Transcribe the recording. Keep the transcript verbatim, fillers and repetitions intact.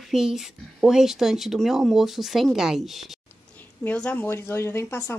Fiz o restante do meu almoço sem gás. Meus amores, hoje eu venho passar